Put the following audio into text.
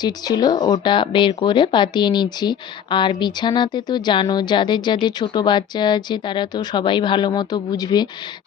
ছিল ওটা বের করে পাতিয়ে নিচ্ছি। আর বিছানাতে তো জানো, যাদের যাদের ছোটো বাচ্চা আছে তারা তো সবাই ভালো মতো বুঝবে।